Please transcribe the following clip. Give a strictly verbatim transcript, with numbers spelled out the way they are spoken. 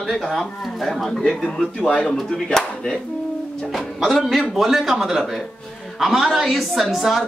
कहा है मान एक दिन मृत्यु आएगा, मृत्यु भी क्या कहते हैं। मतलब मैं बोलने का मतलब है, हमारा इस संसार।